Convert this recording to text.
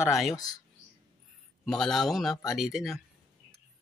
Rayos. Makalawang na, palitin na.